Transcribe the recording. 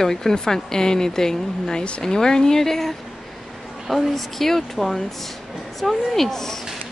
We couldn't find anything nice anywhere in here. They have all these cute ones. So nice.